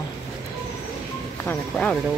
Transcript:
Kind of crowded over.